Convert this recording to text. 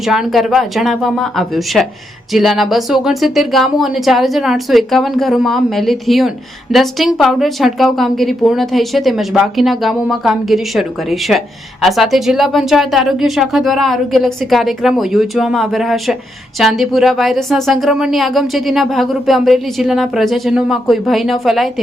જાણ કરવા જણાવવામાં આવ્યું છે. જિલ્લાના 269 ગામો અને 4851 ઘરોમાં મેલેથિયોન ડસ્ટિંગ પાવડર છંટકાવ કામગીરી પૂર્ણ થઈ છે, તેમજ બાકીના ગામોમાં કામગીરી શરૂ કરી છે. આ સાથે જિલ્લા પંચાયત આરોગ્ય શાખા દ્વારા આરોગ્યલક્ષી કાર્યક્રમો યોજવામાં આવી રહ્યા છે. ચાંદીપુરા વાયરસના સંક્રમણની આગમચેતીના ભાગરૂપે અમરેલી જિલ્લાના પ્રજાજનોમાં કોઈ ભય ન ફેલાય તે.